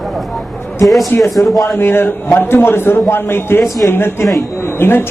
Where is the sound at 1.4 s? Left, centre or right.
Left.